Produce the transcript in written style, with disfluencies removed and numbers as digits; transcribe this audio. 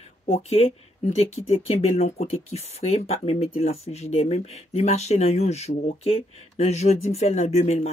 Ok, m te kite kenbe l nan kote ki fre, m pa t menm mete l nan frijidè menm. Li mache nan yon jou, ok. Nan jodi m fè l, nan demen l mache.